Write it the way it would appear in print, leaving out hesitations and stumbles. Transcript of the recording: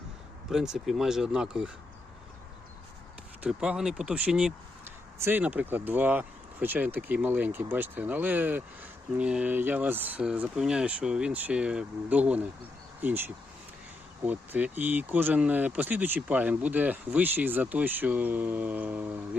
В принципі, майже однакових три пагони по товщині. Цей, наприклад, два, хоча він такий маленький, бачите, але я вас запевняю, що він ще догоне інші. От, і кожен послідуючий пагін буде вищий за той, що він.